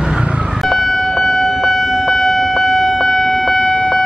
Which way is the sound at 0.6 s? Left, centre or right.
Centre.